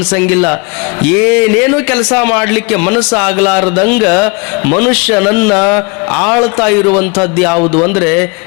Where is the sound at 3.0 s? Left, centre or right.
Centre.